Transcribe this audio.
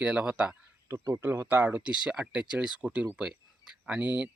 केलेला होता तो टोटल होता 3848 कोटी रुपये आणि.